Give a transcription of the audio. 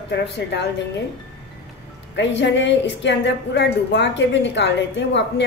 तरफ से डाल देंगे। कई जने इसके अंदर पूरा डुबा के भी निकाल लेते हैं, वो अपने।